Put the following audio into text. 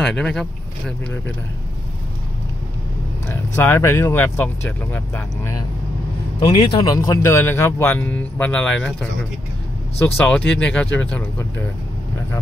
หน่อยได้ไหมครับเดินไปเลยไปเลย ซ้ายไปที่โรงแรมตองเจ็ดโรงแรมดังนะฮะ ตรงนี้ถนนคนเดินนะครับ วันอะไรนะ ศุกร์เสาร์อาทิตย์เนี่ยครับจะเป็นถนนคนเดินนะครับ